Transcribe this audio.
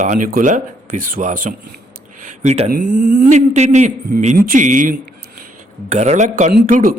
స్థానికుల విశ్వాసం. వీటన్నింటినీ మించి గరళకంఠుడు.